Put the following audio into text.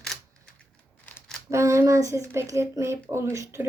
Ben hemen siz bekletmeyip oluşturuyorum.